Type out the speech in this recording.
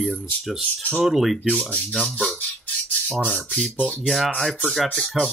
Just totally do a number on our people. Yeah, I forgot to cover.